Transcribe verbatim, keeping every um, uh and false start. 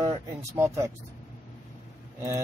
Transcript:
In small text. And